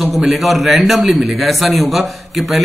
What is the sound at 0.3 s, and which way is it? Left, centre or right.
A man's voice, centre.